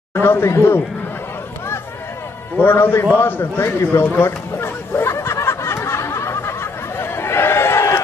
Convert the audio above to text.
Nothing blue. 4-0 Boston. Thank you, Bill Cook.